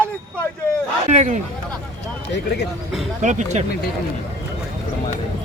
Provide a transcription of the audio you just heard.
पाहिजे. थोडं पिक्चर.